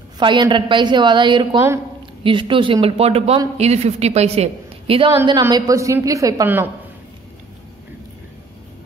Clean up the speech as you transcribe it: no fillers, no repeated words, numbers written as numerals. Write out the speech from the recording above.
500 பைசேவாக தான் இருக்கும். Is two simple போட்டுப்போம். இது 50 பைசே. இதை வந்து நம்ம இப்போ சிம்பிளிஃபை பண்ணோம்.